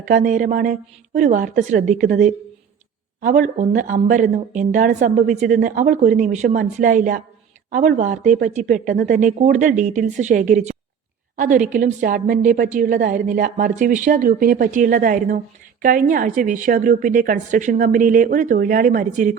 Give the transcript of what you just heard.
നേരമാണ് ഒരു വാർത്ത ശ്രദ്ധിക്കുന്നത്. അവൾ ഒന്ന് അമ്പരന്നു. എന്താണ് സംഭവിച്ചതെന്ന് അവൾക്കൊരു നിമിഷം മനസ്സിലായില്ല. അവൾ വാർത്തയെപ്പറ്റി പെട്ടെന്ന് തന്നെ കൂടുതൽ ഡീറ്റെയിൽസ് ശേഖരിച്ചു. അതൊരിക്കലും സ്റ്റാർട്ട്മെന്റിനെ പറ്റിയുള്ളതായിരുന്നില്ല, മറിച്ച് വിശ്വ ഗ്രൂപ്പിനെ പറ്റിയുള്ളതായിരുന്നു. കഴിഞ്ഞ ആഴ്ച വിശ്വ ഗ്രൂപ്പിന്റെ കൺസ്ട്രക്ഷൻ കമ്പനിയിലെ ഒരു തൊഴിലാളി മരിച്ചിരിക്കുന്നു.